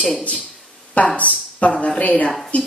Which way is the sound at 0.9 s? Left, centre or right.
Left.